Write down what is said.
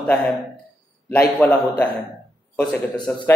होता है, लाइक वाला होता है। हो सके तो सब्सक्राइब।